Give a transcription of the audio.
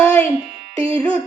திரு.